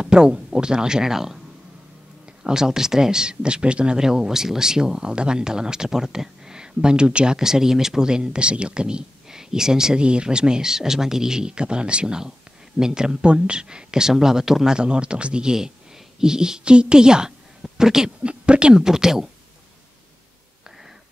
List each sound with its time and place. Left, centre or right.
0.0 s speech: right
2.4 s speech: centre
4.0 s speech: centre
7.3 s speech: centre
14.8 s speech: right
18.2 s speech: right
18.8 s speech: centre